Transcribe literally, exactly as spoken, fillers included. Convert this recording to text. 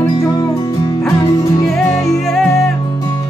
Go Hollywood, yeah, yeah.